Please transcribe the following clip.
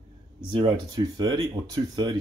0 to 230 or 230